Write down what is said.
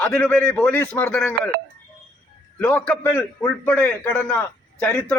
അതിലുപരി പോലീസ് മർദ്ദനങ്ങൾ, ലോക്കപ്പിൽ ഉൾപ്പെടെ കിടന്ന ചരിത്രം.